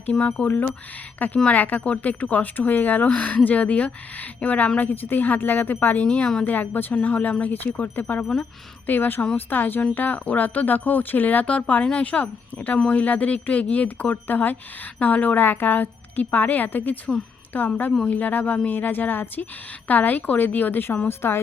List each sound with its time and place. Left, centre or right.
0.1 s speech: left
0.4 s speech: left
4.8 s speech: left
6.1 s speech: left
6.5 s speech: left
21.1 s a woman's voice: left